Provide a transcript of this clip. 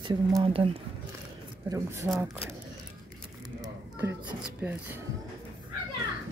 Стив Мадден рюкзак 35.